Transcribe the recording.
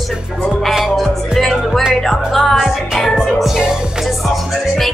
And learn the word of God and just make.